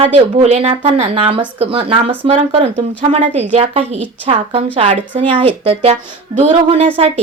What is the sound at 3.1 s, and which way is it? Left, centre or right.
A woman's voice, right.